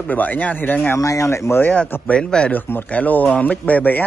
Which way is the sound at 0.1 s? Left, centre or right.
Left.